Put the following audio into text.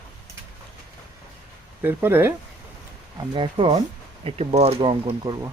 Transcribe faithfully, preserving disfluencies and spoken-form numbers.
এরপরে আমরা এখন একটি বর্গ অঙ্কন করব।